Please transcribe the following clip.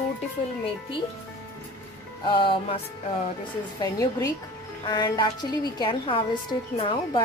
Beautiful methi. This is fenugreek, and actually we can harvest it now, but